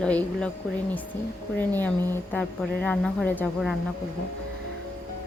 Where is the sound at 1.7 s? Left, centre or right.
Centre.